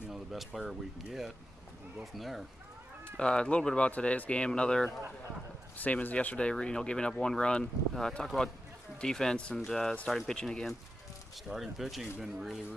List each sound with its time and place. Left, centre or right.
0.1 s speech: centre
3.2 s speech: centre
5.8 s speech: left
11.4 s speech: centre